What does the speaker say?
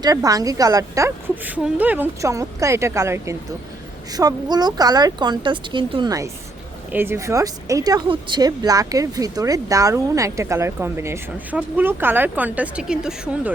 এটার ভাঙ্গি কালারটা খুব সুন্দর এবং চমৎকার এটা কালার কিন্তু, সবগুলো কালার কন্ট্রাস্ট কিন্তু নাইস। এই যে ভিউয়ার্স, এইটা হচ্ছে ব্ল্যাকের ভিতরে দারুণ একটা কালার কম্বিনেশন। সবগুলো কালার কন্ট্রাস্টই কিন্তু সুন্দর।